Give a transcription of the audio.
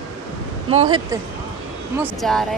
मोहित जा रहे।